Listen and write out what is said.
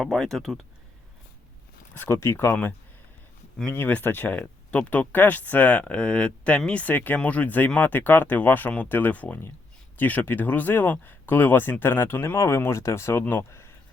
МБ тут з копійками. Мені вистачає. Тобто кеш — це те місце, яке можуть займати карти в вашому телефоні. Ті, що підгрузило, коли у вас інтернету нема, ви можете все одно.